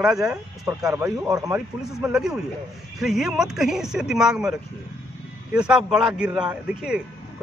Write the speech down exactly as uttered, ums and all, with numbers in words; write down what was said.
पकड़ा जाए, उस पर कार्रवाई हो और हमारी पुलिस उसमें लगी हुई है। फिर ये मत कहीं इसे दिमाग में रखिए कि साहब बड़ा गिर रहा है। देखिए।